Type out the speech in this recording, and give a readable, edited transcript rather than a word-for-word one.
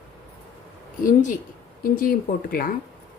இஞ்சியும் போட்டுக்கலாம்.